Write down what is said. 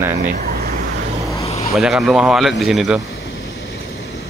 Nah ini. Banyakan rumah walet di sini tuh.